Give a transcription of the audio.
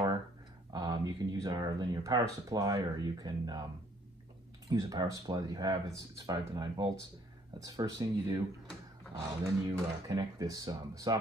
You can use our linear power supply, or you can use a power supply that you have. It's 5 to 9 volts. That's the first thing you do. Then you connect this soft.